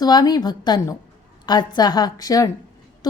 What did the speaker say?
स्वामी भक्तांनो, आजचा हा क्षण.